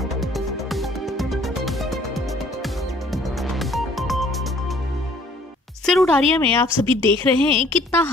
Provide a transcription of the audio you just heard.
सिरोडारिया में आप सभी देख रहे हैं कितना।